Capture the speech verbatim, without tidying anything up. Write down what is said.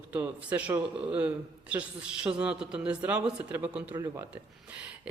Тобто все, що, е, все, що занадто то нездраво, це треба контролювати.